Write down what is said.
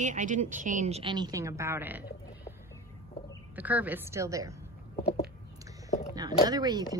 I didn't change anything about it. The curve is still there. Now, another way you can